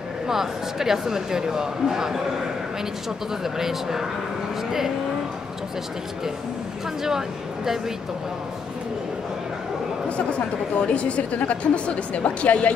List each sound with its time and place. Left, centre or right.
0.3 s speech: centre
3.4 s speech: centre
7.0 s speech: centre
10.9 s a woman's voice: left